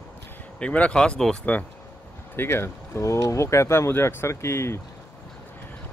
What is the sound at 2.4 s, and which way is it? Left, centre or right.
Speech, left.